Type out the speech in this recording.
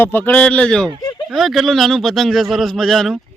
પકડે એટલે જો કેટલું નાનું પતંગ છે, સરસ મજાનું.